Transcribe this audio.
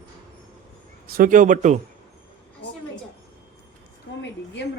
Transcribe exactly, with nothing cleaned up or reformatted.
શું કેવું બટ્ટુ? Comedy game.